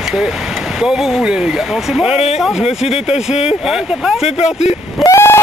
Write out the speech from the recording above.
C'est quand vous voulez les gars. Donc c'est bon. Allez, je me suis détaché. C'est prêt? C'est parti.